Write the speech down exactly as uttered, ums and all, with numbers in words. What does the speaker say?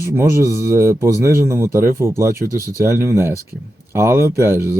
Може з- по зниженому тарифу оплачувати соціальні внески. Але, опять же,